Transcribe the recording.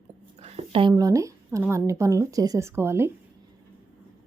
టైంలోనే మనం అన్ని పనులు చేసేసుకోవాలి.